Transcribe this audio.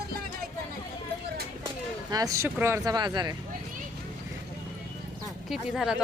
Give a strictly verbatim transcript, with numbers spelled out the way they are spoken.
आज शुक्रवारचा बाजार आहे. किती झाला?